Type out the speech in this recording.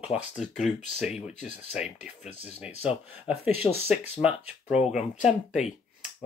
Classed as Group C, which is the same difference, isn't it? So, official six-match programme, Tempe.